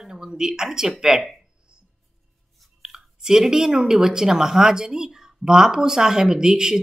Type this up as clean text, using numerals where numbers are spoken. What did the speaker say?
ఉంది అని చెప్పాడు. షిరిడీ నుండి వచ్చిన మహాజని బాపూసాహెబ్ దీక్షిత్.